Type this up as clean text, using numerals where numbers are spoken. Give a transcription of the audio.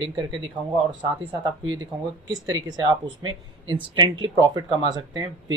करके दिखाऊंगा और साथ ही साथ आपको ये दिखाऊंगा किस तरीके से आप उसमें इंस्टेंटली प्रॉफिट कमा सकते हैं।